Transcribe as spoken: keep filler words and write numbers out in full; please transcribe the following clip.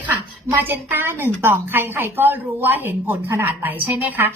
ค่ะ มาเจนต้าหนึ่งกล่องใครๆก็รู้ว่าเห็นผลขนาดไหนใช่ไหมคะ